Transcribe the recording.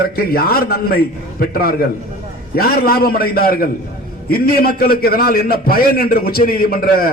யார் நன்மை பெற்றார்கள், யார் லாபம் அடைந்தார்கள், இந்திய மக்களுக்கு இதனால் என்ன பயன் என்று உச்சநீதிமன்ற